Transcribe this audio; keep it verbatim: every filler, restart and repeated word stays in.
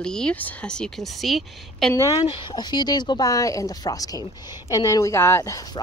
Leaves, as you can see. And then a few days go by and the frost came. And then we got frost.